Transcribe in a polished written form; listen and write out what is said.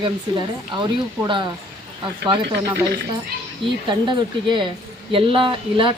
ಆಗಮಿಸಿದ್ದಾರೆ. ಅವರಿಗೂ ಕೂಡ ಸ್ವಾಗತವನ್ನು ಬಯಸ್ತಾ, ಈ ತಂಡದೊಟ್ಟಿಗೆ ಎಲ್ಲ ಇಲಾಖೆ.